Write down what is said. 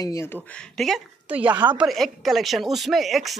नहीं है तो, ठीक है। तो यहाँ पर एक कलेक्शन, उसमें एक्स।